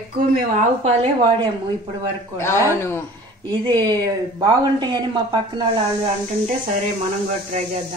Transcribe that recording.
ఎక్కువ మేము ఆవు పాలే వాడాము ఇప్పటి వరకు కూడా. అవును. ఇది బాగుంటాయని మా పక్కన వాళ్ళు అంటుంటే సరే మనం కూడా ట్రై చేద్దాం.